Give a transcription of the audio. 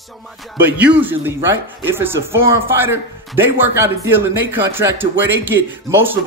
But usually, right, if it's a foreign fighter, they work out a deal in their contract to where they get most of